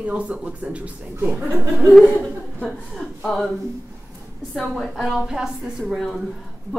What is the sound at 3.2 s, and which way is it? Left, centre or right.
Speech, centre.